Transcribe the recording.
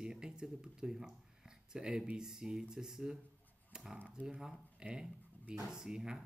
哎，这个不对哈，这 A B C 这是啊，这个哈 A B C 哈。